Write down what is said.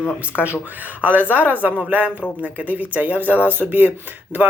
Скажу. Але зараз замовляємо пробники. Дивіться, я взяла собі два.